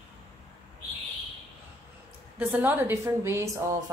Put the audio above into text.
There's a lot of different ways of